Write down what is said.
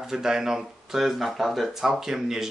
Wydajną, to jest naprawdę całkiem nieźle.